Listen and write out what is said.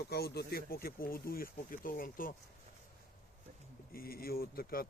Кажу, до тих, поки погодуєш, поки то вон то. І от така.